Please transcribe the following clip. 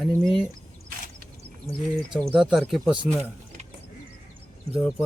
आणि मी म्हणजे 14 तारखेपासनं जवळपास.